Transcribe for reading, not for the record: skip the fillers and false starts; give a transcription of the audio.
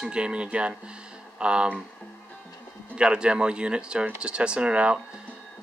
Gaming again. Got a demo unit, so just testing it out.